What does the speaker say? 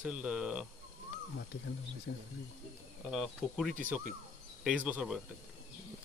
আছিল সুকুৰি টিচপি, 23 বছৰ বয়স।